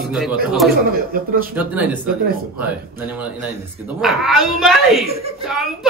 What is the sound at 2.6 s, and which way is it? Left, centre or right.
A woman's voice, centre.